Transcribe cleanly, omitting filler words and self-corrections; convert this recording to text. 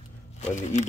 When the